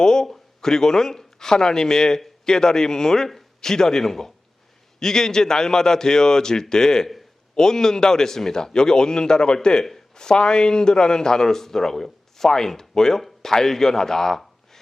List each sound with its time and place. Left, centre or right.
0.0 s a man's voice: centre